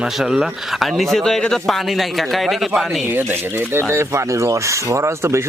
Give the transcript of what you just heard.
মাশাআল্লাহ। আর নিচে তো এটা তো পানি নাই কাকা, এটা কি পানি? দেখেন, এটা পানি রস ভরা তো বেশি।